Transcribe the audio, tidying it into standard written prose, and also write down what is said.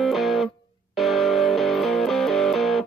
(no speech)